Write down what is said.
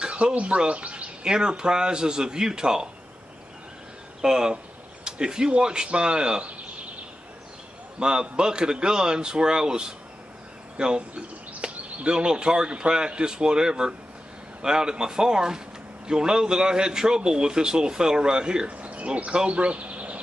Cobra Enterprises of Utah. If you watched my bucket of guns where I was, you know, doing a little target practice, whatever, out at my farm, you'll know that I had trouble with this little fella right here, little Cobra.